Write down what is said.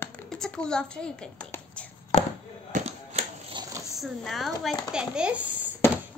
It's a cool offer, you can take it. So now my tennis.